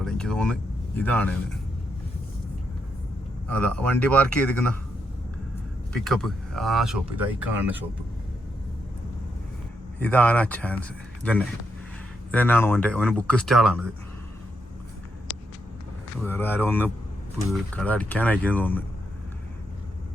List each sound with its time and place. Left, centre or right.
0.0 s speech: centre
3.5 s speech: centre
5.9 s speech: centre
10.0 s speech: centre
15.3 s vehicle: right
16.2 s speech: centre